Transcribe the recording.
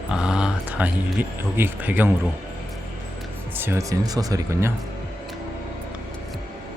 아, 다 여기 배경으로 지어진 소설이군요.